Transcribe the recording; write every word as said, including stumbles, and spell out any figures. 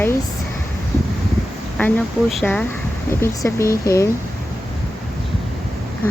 Guys, ano po siya? Ibig sabihin,